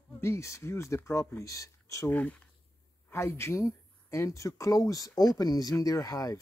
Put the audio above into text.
Bees use the propolis to hygiene and to close openings in their hives.